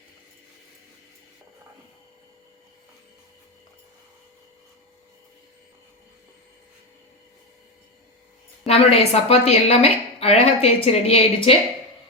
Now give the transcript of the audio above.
நம்மளுடைய சப்பாத்தி எல்லாமே அழகாக தேய்ச்சி ரெடி ஆயிடுச்சு.